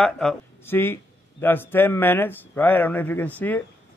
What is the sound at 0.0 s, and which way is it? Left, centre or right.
A man's voice, centre.